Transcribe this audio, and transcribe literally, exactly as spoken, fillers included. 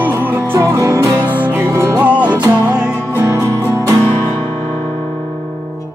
To totally miss you all the time.